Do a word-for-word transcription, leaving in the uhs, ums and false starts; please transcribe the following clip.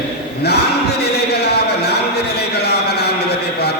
நான்கு நிலைகளாக நான்கு நிலைகளாக நாம் இவற்றை பார்க்க.